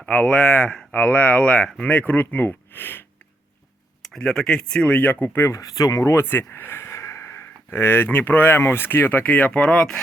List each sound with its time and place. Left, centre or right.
0.0 s speech: centre
4.1 s speech: centre; by 5.5 s left
5.5 s speech: left
6.0 s speech: left; by 10.0 s centre